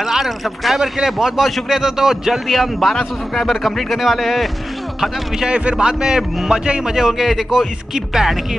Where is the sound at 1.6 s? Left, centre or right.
Centre.